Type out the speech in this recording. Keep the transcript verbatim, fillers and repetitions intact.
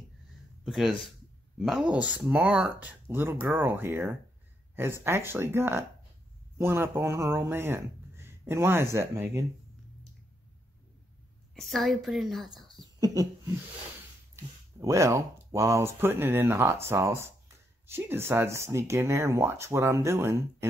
Because my little smart little girl here has actually got one up on her old man. And why is that, Megan? I saw you put it in hot sauce. Well, while I was putting it in the hot sauce, she decides to sneak in there and watch what I'm doing. And